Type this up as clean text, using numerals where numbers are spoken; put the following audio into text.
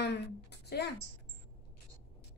So yeah.